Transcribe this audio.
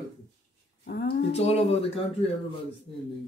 It's all over the country, everybody's standing.